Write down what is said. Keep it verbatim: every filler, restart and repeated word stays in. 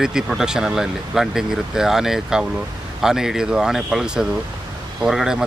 ರೀತಿ ಪ್ರೊಟೆಕ್ಷನ್ ಎಲ್ಲ ಇಲ್ಲಿ ಪ್ಲಾಂಟಿಂಗ್ ಇರುತ್ತೆ, ಆನೆ ಕಾವಲು, ಆನೆ ಹಿಡಿಯೋದು, ಆನೆ ಪಳಗಿಸೋದು ಹೊರಗಡೆ.